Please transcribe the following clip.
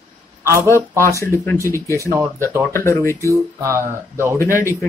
Our partial differential equation or the total derivative, the ordinary differential